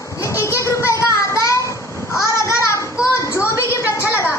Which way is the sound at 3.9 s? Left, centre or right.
Left.